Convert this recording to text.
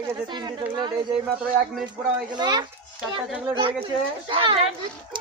গেছে তিনটি চকলেট। এই যে মাত্র 1 মিনিট পুরো হয়ে গেল, চারটা চকলেট হয়ে গেছে।